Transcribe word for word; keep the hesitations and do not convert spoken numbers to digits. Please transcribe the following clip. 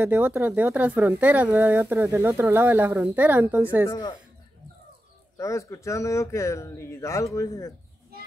De, otro, de otras fronteras, ¿verdad? De otro, del otro lado de la frontera, entonces. Estaba, estaba escuchando yo que el Hidalgo dice.